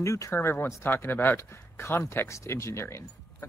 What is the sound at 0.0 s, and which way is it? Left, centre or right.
Speech, left.